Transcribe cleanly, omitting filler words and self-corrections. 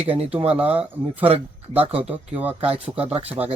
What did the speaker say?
ठिकाणी तुम्हाला मी फरक दाखवतो किंवा काय चुका द्राक्ष बागात.